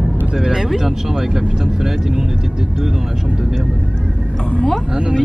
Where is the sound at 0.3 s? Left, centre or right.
Centre.